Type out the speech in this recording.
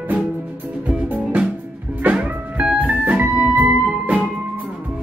(no speech)